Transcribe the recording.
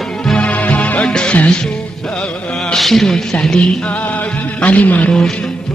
ساز شێروان سەعدی، عەلی مەعروف.